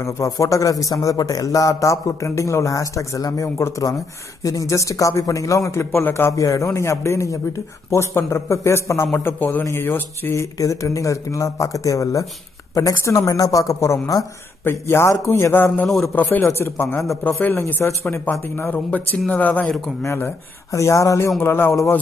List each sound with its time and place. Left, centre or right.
0.0 s a man's voice: left
5.7 s a man's voice: left
6.3 s a man's voice: left
10.4 s a man's voice: left
13.3 s a man's voice: left
14.6 s a man's voice: left
20.7 s a man's voice: left
21.4 s a man's voice: left